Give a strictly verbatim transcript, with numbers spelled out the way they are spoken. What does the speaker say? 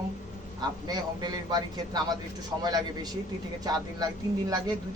আপনি হোম ডেলিভারির ক্ষেত্রে আমাদের একটু সময় লাগে বেশি, তিন থেকে চার দিন লাগে, তিন দিন লাগে, দুই।